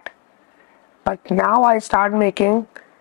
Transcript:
But now I start making.